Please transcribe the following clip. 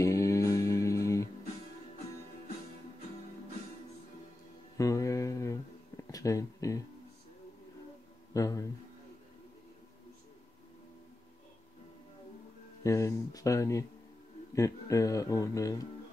Sani.